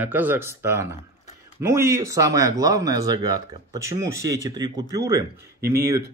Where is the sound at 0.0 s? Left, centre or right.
Centre.